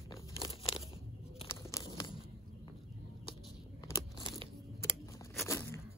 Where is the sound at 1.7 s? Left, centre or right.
Centre.